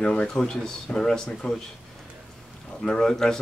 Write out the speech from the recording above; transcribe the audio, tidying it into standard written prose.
My coaches, my wrestling coach, my wrestling.